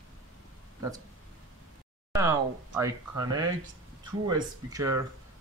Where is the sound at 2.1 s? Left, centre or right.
Centre.